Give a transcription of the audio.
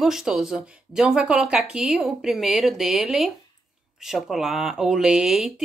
Gostoso. John vai colocar aqui o primeiro dele, chocolate, o leite.